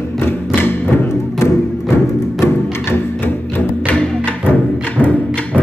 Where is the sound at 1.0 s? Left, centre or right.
Left.